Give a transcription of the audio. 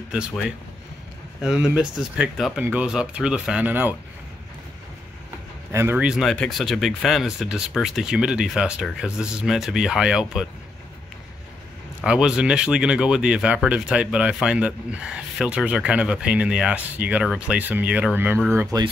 This way. And then the mist is picked up and goes up through the fan and out. And the reason I picked such a big fan is to disperse the humidity faster, because this is meant to be high output. I was initially going to go with the evaporative type, but I find that filters are kind of a pain in the ass. You got to replace them, you got to remember to replace